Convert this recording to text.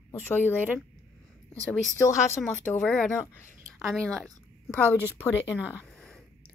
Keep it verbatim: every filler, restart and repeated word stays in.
We'll show you later. So we still have some left over. I don't, I mean, like, probably just put it in a